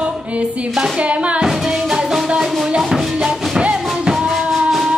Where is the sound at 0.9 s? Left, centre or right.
Right.